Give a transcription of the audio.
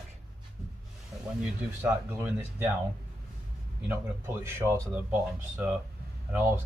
That when you do start gluing this down, you're not going to pull it short at the bottom. So, and always